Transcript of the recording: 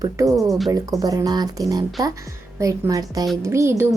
ಬಿಟ್ಟು ಬೆಳ್ಕೊಬರೋಣ ಆರತಿನ ಅಂತ ವೆಯ್ಟ್ ಮಾಡ್ತಾ ಇದ್ವಿ. ಇದು.